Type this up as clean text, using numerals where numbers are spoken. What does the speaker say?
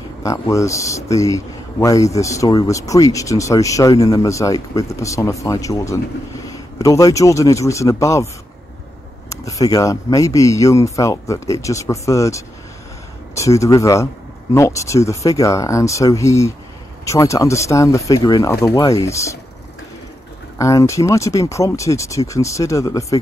That was the way the story was preached and so shown in the mosaic with the personified Jordan. But although Jordan is written above the figure, maybe Jung felt that it just referred to the river, not to the figure, and so he tried to understand the figure in other ways. And he might have been prompted to consider that the figure